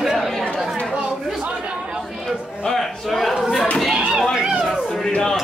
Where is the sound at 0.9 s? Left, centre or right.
Right.